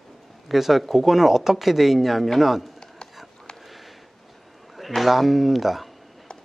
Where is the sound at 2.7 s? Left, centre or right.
Centre.